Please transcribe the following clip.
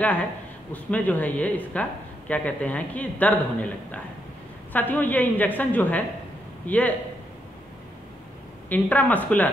है उसमें जो है ये इसका क्या कहते हैं कि दर्द होने लगता है। साथियों, ये इंजेक्शन जो है ये इंट्रामस्कुलर।